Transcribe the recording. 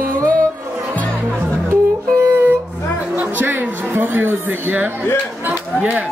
Change for music, yeah? Yeah. Yeah.